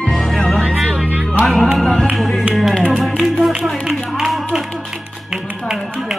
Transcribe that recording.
没有了。来，我们掌声鼓励，我们莺歌在地的阿正，我们带来这个。